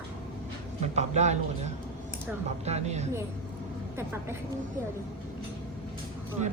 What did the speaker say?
มันปรับได้ลูกนะ ปรับได้เนี่ย เนี่ยแต่ปรับได้แค่นิดเดียวดิ เนี่ย